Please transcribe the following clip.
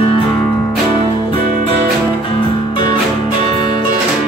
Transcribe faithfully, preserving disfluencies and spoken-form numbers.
(no speech)